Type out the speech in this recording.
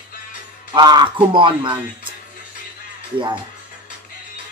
Ah, come on, man. Yeah.